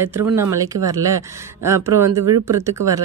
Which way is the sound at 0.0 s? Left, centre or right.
Centre.